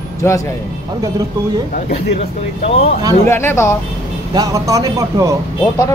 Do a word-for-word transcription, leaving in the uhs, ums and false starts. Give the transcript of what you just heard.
Jos kae. Tapi gak direstui ya. Tapi gak direstui, cowok. Bulane to. Gak wetone padha. Oh, tone.